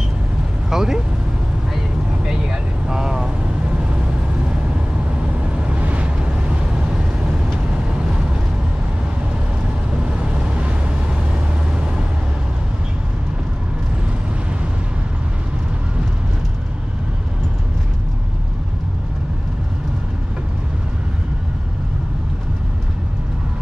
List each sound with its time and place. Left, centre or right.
0.7 s vehicle: centre
5.6 s vehicle: right